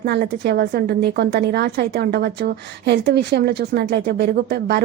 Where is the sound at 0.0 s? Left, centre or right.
Right.